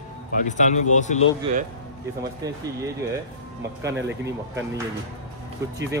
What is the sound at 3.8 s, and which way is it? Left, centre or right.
Speech, centre.